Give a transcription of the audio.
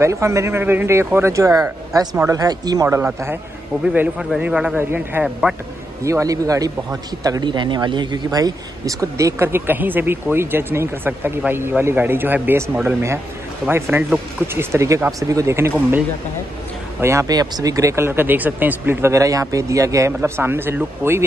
Value for money variant एक और है जो एस मॉडल है, ई मॉडल आता है, वो भी value for money वाला वेरिएंट है। बट ये वाली भी गाड़ी बहुत ही तगड़ी रहने वाली है, क्योंकि भाई इसको देख करके कहीं से भी कोई जज नहीं कर सकता कि भाई ये वाली गाड़ी जो है बेस मॉडल में है। तो भाई फ्रंट लुक कुछ इस तरीके का आप सभी को देखने को मिल जाता है। और यहाँ पे आप सभी ग्रे कलर का देख सकते हैं, स्प्लिट वगैरह यहाँ पे दिया गया है, मतलब सामने से लुक कोई भी।